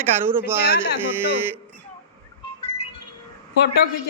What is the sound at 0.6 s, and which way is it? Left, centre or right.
Speech, left.